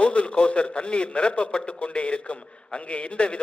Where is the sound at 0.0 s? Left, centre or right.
Left.